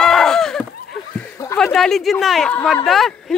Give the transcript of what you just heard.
Вода ледяная, вода.